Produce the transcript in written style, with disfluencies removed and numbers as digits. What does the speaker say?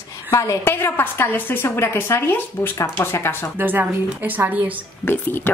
Vale, Pedro Pascal, estoy segura que es Aries. Busca, por si acaso. 2 de abril, es Aries. Besito.